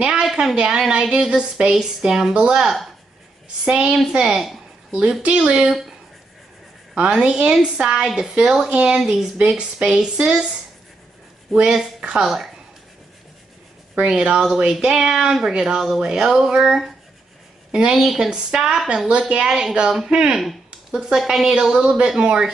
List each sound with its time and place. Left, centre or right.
0.1 s a sound: centre
0.6 s speech: centre
7.0 s speech: centre
8.0 s speech: centre
11.7 s speech: centre
13.9 s speech: right
14.4 s speech: centre
17.6 s a woman's voice: centre
17.9 s speech: centre
18.3 s speech: centre
20.3 s a sound: centre
21.3 s speech: centre